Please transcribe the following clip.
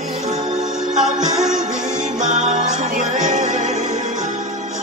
I may be miles away.